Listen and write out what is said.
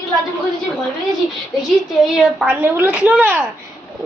লাঠি মুখে দিয়েছি, ভয় পেয়ে গেছি। দেখি এই পান্নেগুলো ছিল না।